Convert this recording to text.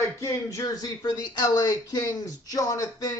Game jersey for the LA Kings, Jonathan